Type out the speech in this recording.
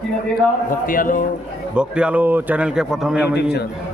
ভক্তি আলো। ভক্তি আলো চ্যানেলকে প্রথমে আমি